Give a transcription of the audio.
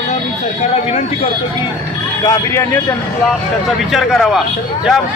मी सरकारला विनंती करतो की गांभीर्याने त्यांचा विचार करावा. ज्या